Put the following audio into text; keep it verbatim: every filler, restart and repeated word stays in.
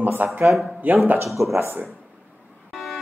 Masakan yang tak cukup rasa.